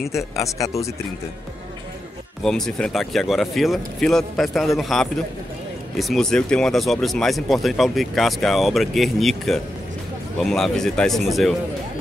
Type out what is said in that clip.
Às 14h30. Vamos enfrentar aqui agora a fila. A fila parece estar andando rápido. Esse museu tem uma das obras mais importantes de Pablo Picasso, que é a obra Guernica. Vamos lá visitar esse museu.